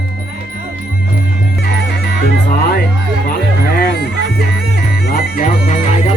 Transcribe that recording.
ขึ้นซ้ายขวางแทง รัดแล้วยังไงครับ